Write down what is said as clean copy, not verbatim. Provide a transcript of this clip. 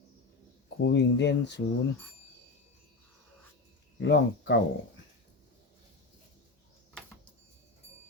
คู่วิ่งเด่น0ร่องเก้า